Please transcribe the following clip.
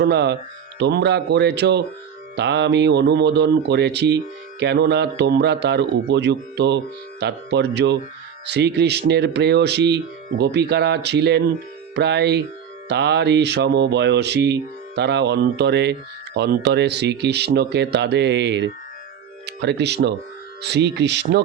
তোমরা করেছ তা আমি অনুমোদন করেছি, কেননা তোমরা তার উপযুক্ত। তাৎপর্য, শ্রীকৃষ্ণের প্রেয়সী গোপিকারা ছিলেন প্রায় তারই সমবয়সী। তারা অন্তরে অন্তরে শ্রীকৃষ্ণকে তাদের, হরে কৃষ্ণ, শ্রীকৃষ্ণ।